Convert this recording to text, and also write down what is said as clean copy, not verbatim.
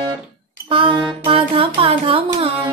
পা পা ধা পা ধা মা।